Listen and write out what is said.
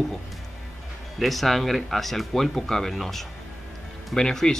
De sangre hacia el cuerpo cavernoso. Beneficio.